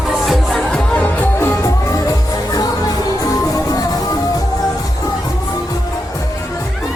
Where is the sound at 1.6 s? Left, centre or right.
Left.